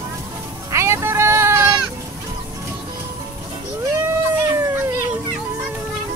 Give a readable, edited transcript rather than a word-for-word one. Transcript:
Ayo turun.